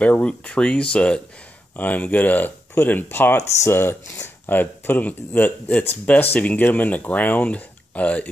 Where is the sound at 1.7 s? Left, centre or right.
Left.